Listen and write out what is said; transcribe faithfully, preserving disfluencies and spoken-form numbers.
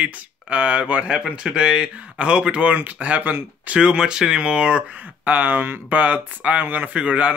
Uh, what happened today. I hope it won't happen too much anymore. Um, but I'm gonna figure that.